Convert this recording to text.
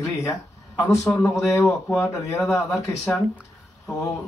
Aan u soo noqdee, waa kuwa dhalinyarada aad arkaysaan.